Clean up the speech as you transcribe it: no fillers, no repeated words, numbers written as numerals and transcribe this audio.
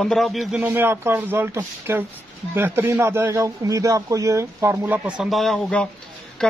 15-20 दिनों में आपका रिजल्ट बेहतरीन आ जाएगा। उम्मीद है आपको ये फार्मूला पसंद आया होगा।